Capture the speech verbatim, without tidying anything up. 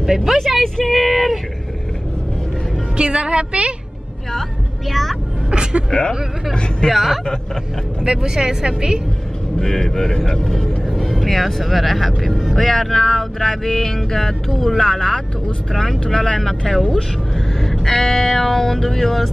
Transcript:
Babusia is here! Kids are happy? Yeah. Yeah. Yeah? Yeah. Babusia is happy? Very, very happy. We are also very happy. We are now driving uh, to Lala, to Ustroń, to Lala and Mateusz. And we will.